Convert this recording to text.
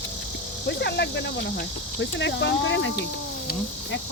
হয়েছে, আর লাগবে না মনে হয়। হয়েছে না 1 পাউন্ড করে নাকি? এক।